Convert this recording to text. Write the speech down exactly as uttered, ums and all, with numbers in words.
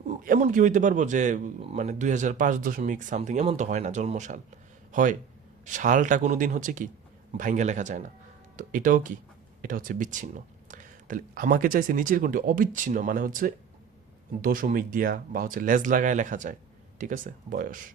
এমন কি হইতে পারবো যে মানে দুই হাজার পাঁচ দশমিক সামথিং, এমন তো হয় না। জন্মসাল হয়, সালটা কোনোদিন হচ্ছে কি ভাঙ্গা লেখা যায় না। তো এটাও কি, এটা হচ্ছে বিচ্ছিন্ন। তাহলে আমাকে চাইছে নিচের কোনটি অবিচ্ছিন্ন, মানে হচ্ছে দশমিক দিয়া বা হচ্ছে লেজ লাগায় লেখা যায়, ঠিক আছে, বয়স।